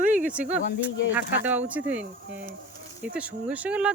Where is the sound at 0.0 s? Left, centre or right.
Right.